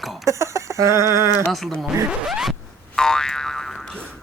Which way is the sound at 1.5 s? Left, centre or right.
Centre.